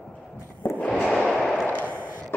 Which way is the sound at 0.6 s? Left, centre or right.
Left.